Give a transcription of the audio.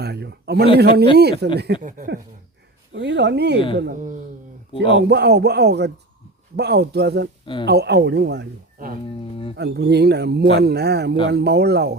อยู่เอามันมีเท่านี้ซั่นนี่ มันมีเท่านี้ซั่นน่ะ สิเอาบ่เอาบ่เอาก็ บ่เอาตัวซั่น เออ เอาเอายังว่าอยู่ อืม อันผู้หญิงน่ะม่วนนะม่วนเมาเหล้า